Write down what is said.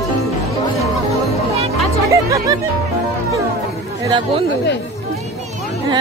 এরা বন্ধু।